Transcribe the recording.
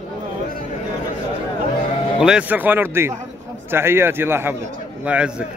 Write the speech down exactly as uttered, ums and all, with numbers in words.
الله يسر خويا نور الدين، تحياتي، الله يحفظك، الله يعزك.